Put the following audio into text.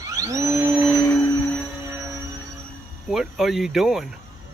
What are you doing?